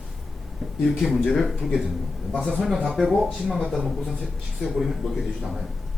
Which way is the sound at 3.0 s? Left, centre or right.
Centre.